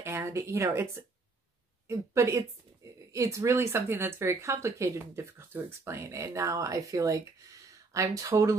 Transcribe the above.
And, you know, it's really something that's very complicated and difficult to explain. And now I feel like I'm